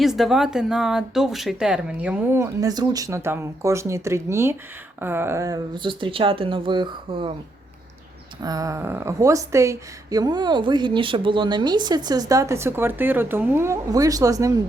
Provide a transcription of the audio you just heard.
Здавати на довший термін. Йому незручно там кожні 3 дні зустрічати нових гостей. Йому вигідніше було на місяць здати цю квартиру, тому вийшло з ним.